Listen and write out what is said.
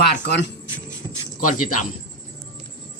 າດກ່ອນ ກ່ອນຊິຕຳ.